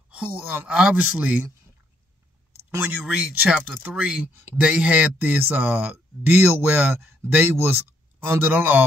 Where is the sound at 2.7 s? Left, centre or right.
Right.